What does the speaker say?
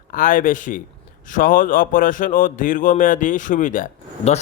আয় বেশি, সহজ অপারেশন ও দীর্ঘমেয়াদী সুবিধা।